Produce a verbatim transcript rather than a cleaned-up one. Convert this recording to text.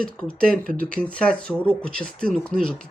Швидкому темпі до кінця цього року частину книжок.